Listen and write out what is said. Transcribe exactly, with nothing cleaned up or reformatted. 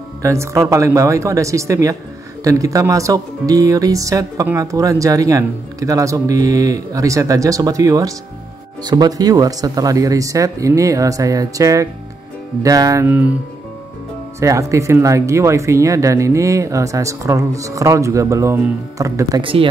Dan scroll paling bawah itu ada sistem ya. Dan kita masuk di reset pengaturan jaringan. Kita langsung di reset aja sobat viewers. Sobat viewers, setelah di reset ini uh, saya cek dan saya aktifin lagi wifi-nya, dan ini uh, saya scroll scroll juga belum terdeteksi ya.